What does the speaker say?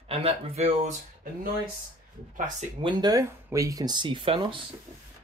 And that reveals a nice plastic window where you can see Thanos.